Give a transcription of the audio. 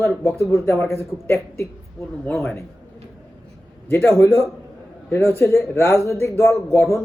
বক্তব্যতে আমার কাছে খুব ট্যাকটিক মনে হয় নাই। যেটা হইলো সেটা হচ্ছে যে রাজনৈতিক দল গঠন।